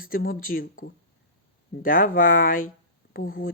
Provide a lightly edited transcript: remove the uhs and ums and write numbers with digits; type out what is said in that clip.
Бджілку. Давай, погодився.